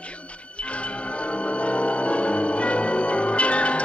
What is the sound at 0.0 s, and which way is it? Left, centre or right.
Music, left.